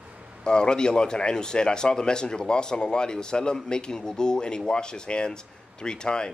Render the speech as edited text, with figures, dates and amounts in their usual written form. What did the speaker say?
Radiallahu ta'ala anhu said, I saw the Messenger of Allah sallallahu alaihi wasallam making wudu and he washed his hands three times.